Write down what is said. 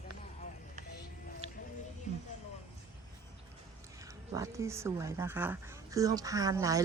วัดที่สวยนะคะ คือเขาผ่านหลาย